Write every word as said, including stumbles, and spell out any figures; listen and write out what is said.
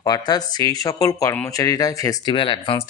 অর্থাৎ সেই সকল কর্মচারীরাই ফেস্টিভ্যাল অ্যাডভান্স।